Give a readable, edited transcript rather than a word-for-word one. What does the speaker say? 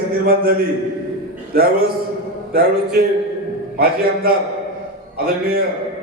निर्माण झाली त्यावेळेसचे माजी आमदार आदरणीय.